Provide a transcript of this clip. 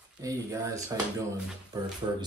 Hey guys, how you doing? Bert Ferguson.